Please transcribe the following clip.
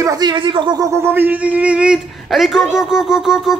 C'est parti, vas-y, cours, cours, cours, cours, cours, vite, vite, vite, vite. Allez, cours, cours, cours, cours, cours, cours.